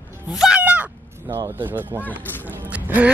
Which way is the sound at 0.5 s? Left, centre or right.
Right.